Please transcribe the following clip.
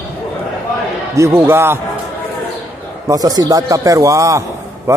Divulgar nossa cidade de Taperoá.